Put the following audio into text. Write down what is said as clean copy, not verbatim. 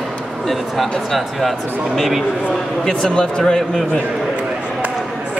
And it's hot, it's not too hot, so we can maybe get some left to right movement.